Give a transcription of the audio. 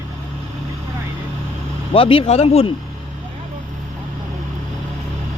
บ่บิดเขาทั้งพุ่น